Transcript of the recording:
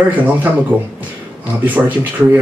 American a long time ago, before I came to Korea.